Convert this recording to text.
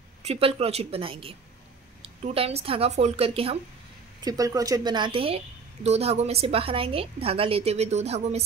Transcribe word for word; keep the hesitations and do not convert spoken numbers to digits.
Triple crochet बनाएंगे। Two times धागा fold करके हम ट्रिपल क्रोचेट बनाते हैं। दो धागों में से बाहर आएंगे, धागा लेते हुए दो धागों में।